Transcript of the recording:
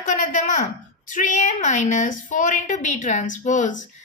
కొనేద్దామా? 3A minus 4 into B transpose.